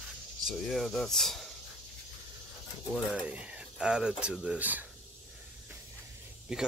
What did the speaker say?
So yeah, that's what I added to this. Because